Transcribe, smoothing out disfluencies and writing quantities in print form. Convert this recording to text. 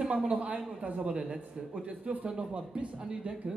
Machen wir noch einen und das ist aber der letzte. Und jetzt dürft ihr noch mal bis an die Decke.